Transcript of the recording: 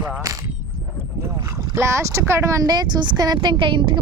Last కడమండి చూసుకుని అయితే ఇంకా ఇంటికి.